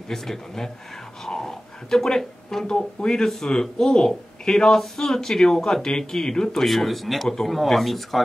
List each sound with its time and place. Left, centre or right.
0.1 s speech: centre
1.2 s a sound: centre
2.0 s speech: centre
6.6 s speech: centre